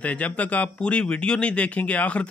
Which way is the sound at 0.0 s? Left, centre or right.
Centre.